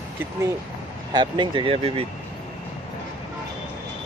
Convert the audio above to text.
कितनी हैपनिंग जगह अभी भी।